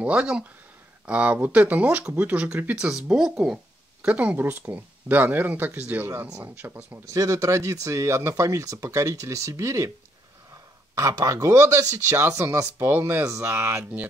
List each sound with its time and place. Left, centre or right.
0.0 s speech: centre
7.1 s speech: right
11.0 s speech: right
13.2 s speech: right